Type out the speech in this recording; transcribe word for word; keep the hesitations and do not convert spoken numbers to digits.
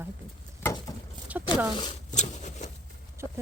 첫 해라. 첫.